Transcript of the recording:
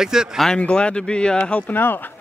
Liked it? I'm glad to be helping out.